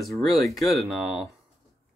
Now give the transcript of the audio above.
It's really good and all.